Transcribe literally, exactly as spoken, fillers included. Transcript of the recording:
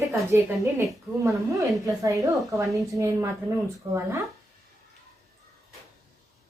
Cut చేయకండి. Neck మనము వెనకల సైడ్ ఒక one inch main మాత్రమే ఉంచుకోవాలా.